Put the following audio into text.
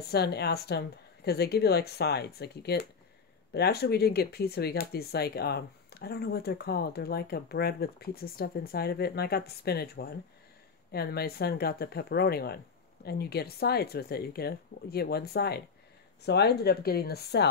Son asked him, because they give you like sides, like you get, but actually we didn't get pizza. We got these like, I don't know what they're called. They're like a bread with pizza stuff inside of it. And I got the spinach one, and my son got the pepperoni one. And you get sides with it. You get one side. So I ended up getting the